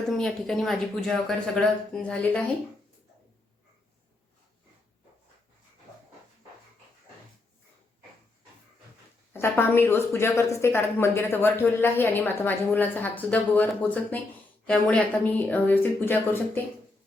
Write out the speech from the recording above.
तुम्ही या ठिकाणी माझी पूजा वगैरे सगळं झालेलं आहे. आता पहा, मी रोज पूजा करत असते, कारण मंदिरात वर ठेवलेलं आहे आणि आता माझ्या मुलाचा हातसुद्धा वर पोचत नाही, त्यामुळे आता मी व्यवस्थित पूजा करू शकते.